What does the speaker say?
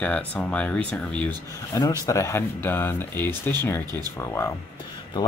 At some of my recent reviews, I noticed that I hadn't done a stationery case for a while. The